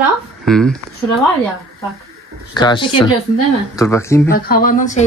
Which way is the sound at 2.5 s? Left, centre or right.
Centre.